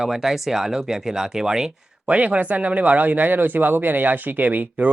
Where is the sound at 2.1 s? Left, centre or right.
Right.